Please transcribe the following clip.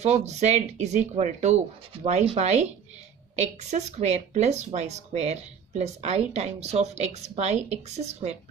F of z is equal to y by x square plus y square plus I times of x by x square.